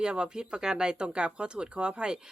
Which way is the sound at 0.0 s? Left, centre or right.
Centre.